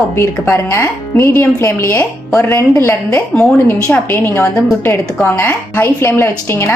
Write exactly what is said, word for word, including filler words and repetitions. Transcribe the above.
உப்பி இருக்கு பாருங்க. மீடியம் ஃப்ளேம்லயே ஒரு ரெண்டுல இருந்து மூணு நிமிஷம் அப்படியே நீங்க வந்து சுட்டு எடுத்துக்கோங்க. ஹை ஃப்ளேம்ல வச்சிட்டீங்கன்னா.